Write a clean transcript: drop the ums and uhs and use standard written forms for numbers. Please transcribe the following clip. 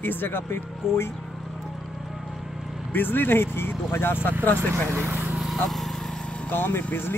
इस जगह पे कोई बिजली नहीं थी 2017 से पहले। अब गांव में बिजली।